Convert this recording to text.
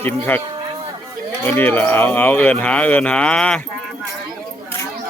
กินคัก มื้อนี้ล่ะ เอา เอิ้นหา เอิ้นหา